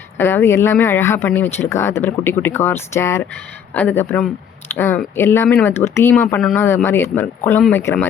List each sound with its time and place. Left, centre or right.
0.2 s speech: centre